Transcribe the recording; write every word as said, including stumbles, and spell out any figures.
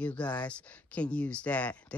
You guys can use that to